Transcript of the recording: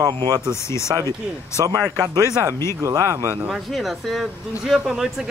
Uma moto assim, sabe? Aqui. Só marcar dois amigos lá, mano. Imagina, você de um dia pra noite você